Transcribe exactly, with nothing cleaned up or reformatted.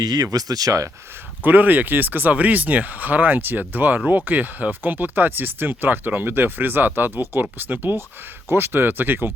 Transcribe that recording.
Її вистачає. Кольори, як я і сказав, різні, гарантія два роки. В комплектації з цим трактором іде фреза та двохкорпусний плуг. Коштує такий комплект.